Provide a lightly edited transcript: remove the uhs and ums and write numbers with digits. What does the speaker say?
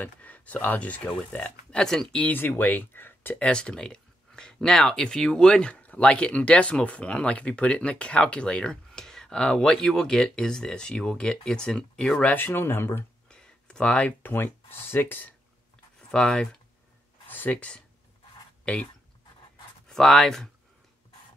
So I'll just go with that. That's an easy way to estimate it. Now, if you would like it in decimal form, like if you put it in the calculator, what you will get is this. You will get, it's an irrational number, 5.65685.